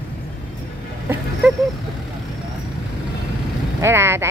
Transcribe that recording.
Đây là trải.